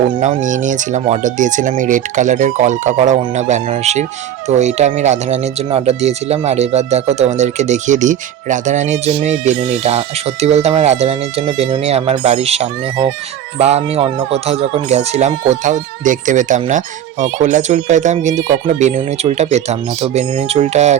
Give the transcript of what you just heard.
ওড়নাও নিয়ে নিয়েছিলাম, অর্ডার দিয়েছিলাম এই রেড কালারের কলকা করা ওড়না বেনারসির। তো এটা আমি রাধারানীর জন্য অর্ডার দিয়েছিলাম। আর এবার দেখো তোমাদেরকে দেখিয়ে দিই রাধারানীর জন্য এই বেনুনিটা। সত্যি বলতে আমার রাধারানীর জন্য বেনুনি আমার বাড়ির সামনে হোক বা আমি অন্য কোথাও যখন গেছিলাম কোথাও দেখতে পেতাম না, খোলা চুল পেতাম কিন্তু কখনো বেনুনি চুলটা পেতাম না। তো বেনুনি চুলটা